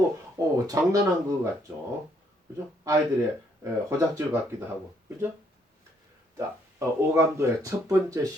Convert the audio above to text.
장난한 것 같죠. 그죠? 아이들의 호작질 같기도 하고, 그죠? 자, 오감도의 첫 번째.